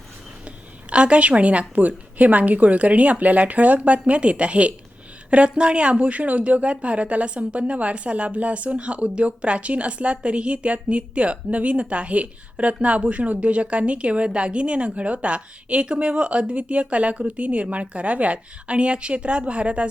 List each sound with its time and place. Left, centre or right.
0.4 s a woman's voice: right